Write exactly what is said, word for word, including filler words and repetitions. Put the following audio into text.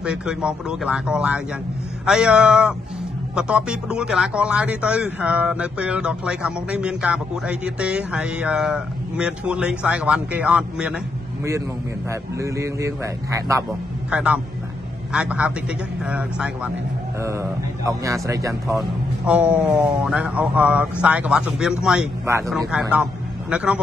ពេលឃើញបងផ្ដួលកីឡាករឡាវអញ្ចឹងហើយអឺបន្ទាប់ពីផ្ដួលកីឡាករឡាវនេះទៅនៅពេលដ៏ខ្លីខាងមុខនេះមានការប្រកួតអីទៀតទេហើយមានឈ្មោះលេងខ្សែក្រវ៉ាត់គេអត់មានទេ មានមកមានតែលឺលៀងលៀងតែខែដប់បង ខែដប់អាចប្រហើបតិចតិចខ្សែក្រវ៉ាត់នេះ អឺអង្គញាស្រីចន្ទថន អូណាខ្សែក្រវ៉ាត់សង្វៀនថ្មីក្នុងខែដប់នៅក្នុង។